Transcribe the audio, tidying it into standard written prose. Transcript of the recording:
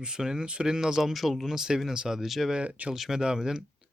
Sürenin azalmış olduğuna sevinin sadece ve çalışmaya devam edin.